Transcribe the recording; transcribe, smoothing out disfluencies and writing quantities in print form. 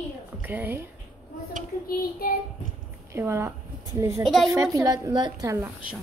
OK. Et voilà. Tu les as toutes fait, puis là, t'as l'argent.